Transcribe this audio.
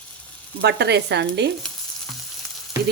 Butter వేసా అండి. ఇది.